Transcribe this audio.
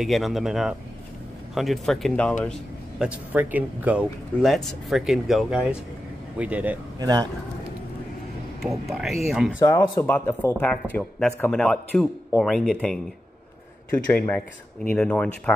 Again on the Manop. 100 frickin' dollars. Let's frickin' go. Let's frickin' go, guys. We did it. And that. Bam. So I also bought the full pack too. That's coming out. Two orangutan. Two train wrecks. We need an orange pie.